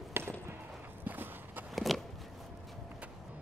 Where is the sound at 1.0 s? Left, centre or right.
Right.